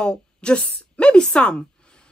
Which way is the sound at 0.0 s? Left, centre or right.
Centre.